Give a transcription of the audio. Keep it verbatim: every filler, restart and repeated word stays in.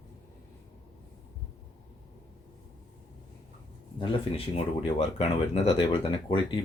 നല്ല ഫിനിഷിങ്ങോട് കൂടിയ വർക്കാണ് വരുന്നത്. അതേപോലെ തന്നെ ക്വാളിറ്റി.